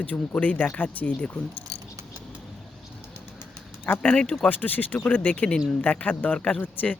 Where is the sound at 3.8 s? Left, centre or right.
Left.